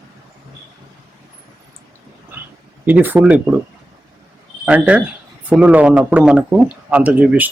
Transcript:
ఇది ఫుల్ ఇప్పుడు, అంటే ఫుల్లో ఉన్నప్పుడు మనకు అంత చూపిస్తుంది.